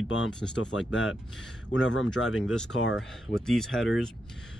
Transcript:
Bumps and stuff like that whenever I'm driving this car with these headers.